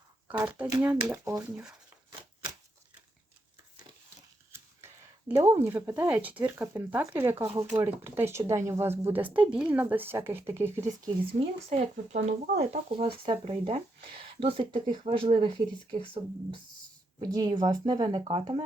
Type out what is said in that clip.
Карта дня для овнів. Для овнів випадає четвірка пентаклів, яка говорить про те, що день у вас буде стабільно, без всяких таких різких змін. Все, як ви планували, так у вас все пройде. Досить таких важливих і різких подій у вас не виникатиме.